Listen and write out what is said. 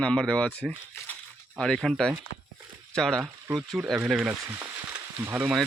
Number দেওয়া আছে। আর এখানটায় চারা প্রচুর অ্যাভেলেবেল আছে, ভালো মানের।